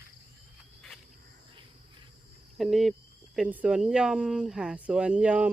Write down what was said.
อันนี้เป็นสวนหย่อมค่ะ สวนหย่อม